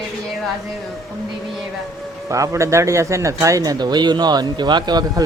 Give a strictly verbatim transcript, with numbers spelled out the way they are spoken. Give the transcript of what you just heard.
આવ્યા, આજે કમદી બી આવ્યા. પણ આપણે દાડિયા છે ને થાય ને તો વયું ન આવે કે વાકે વાકે ખાલી.